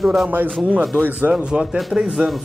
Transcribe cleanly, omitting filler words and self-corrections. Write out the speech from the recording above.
Durar mais 1 a 2 anos ou até 3 anos.